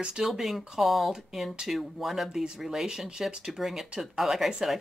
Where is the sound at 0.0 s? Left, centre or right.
Centre.